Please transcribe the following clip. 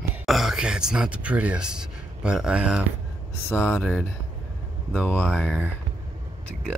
Okay, it's not the prettiest, but I have soldered the wire together.